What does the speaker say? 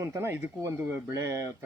ಅಂತನ ಇದಕ್ಕೂ ಒಂದು ಬೆಳೆ.